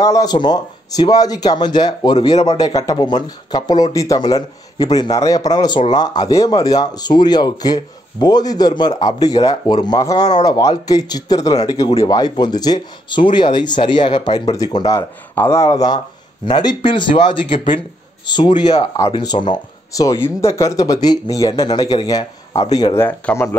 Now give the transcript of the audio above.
அதனால சொன்னோம், சிவாஜிக்கு அமைஞ்ச ஒரு வீரபாண்டிய கட்டபொம்மன், கப்பலோட்டி தமிழன், இப்படி நிறைய படங்களை சொல்லலாம். அதே மாதிரி தான் சூர்யாவுக்கு போதி தர்மர் அப்படிங்கிற ஒரு மகானோட வாழ்க்கை சித்திரத்தில் நடிக்கக்கூடிய வாய்ப்பு வந்துச்சு. சூர்யா அதை சரியாக பயன்படுத்தி கொண்டார். அதனால தான் நடிப்பில் சிவாஜிக்கு பின் சூர்யா அப்படின்னு சொன்னோம். ஸோ இந்த கருத்தை பற்றி நீங்கள் என்ன நினைக்கிறீங்க அப்படிங்கிறத கமெண்ட்ல.